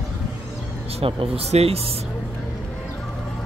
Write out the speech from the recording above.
Vou mostrar pra vocês.